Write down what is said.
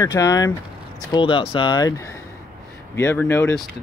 Time, it's cold outside. Have you ever noticed